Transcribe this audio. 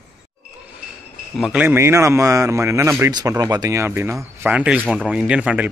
மக்களே, மெயினாக நம்ம என்னென்ன ப்ரீட்ஸ் பண்ணுறோம் பார்த்தீங்க அப்படின்னா ஃபேன்டைல்ஸ் பண்ணுறோம், இந்தியன் ஃபேன்டைல்.